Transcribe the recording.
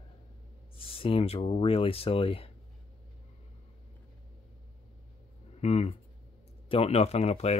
Seems really silly. Don't know if I'm going to play it.